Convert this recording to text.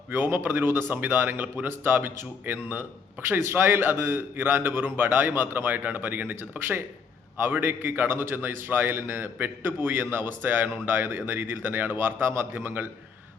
വ്യോമ പ്രതിരോധ സംവിധാനങ്ങൾ പുനഃസ്ഥാപിച്ചു എന്ന്. പക്ഷേ ഇസ്രായേൽ അത് ഇറാന്റെ വെറും ബഡായി മാത്രമായിട്ടാണ് പരിഗണിച്ചത്. പക്ഷേ അവിടേക്ക് കടന്നു ചെന്ന ഇസ്രായേലിന് പെട്ടുപോയി എന്ന അവസ്ഥയാണ് ഉണ്ടായത് എന്ന രീതിയിൽ തന്നെയാണ് വാർത്താമാധ്യമങ്ങൾ